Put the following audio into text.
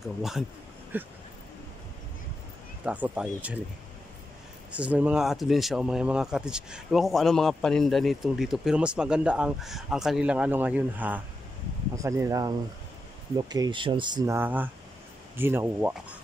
Gawan. Takot tayo dyan eh. So may mga ato din siya o mga cottage. Ewan ko kung ano mga paninda nitong dito. Pero mas maganda ang kanilang ano ngayon ha. Ang kanilang locations na ginawa.